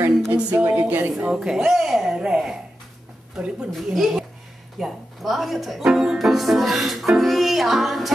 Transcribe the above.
And see what you're getting. Okay. But it wouldn't be in. Yeah. Ubi sunt qui.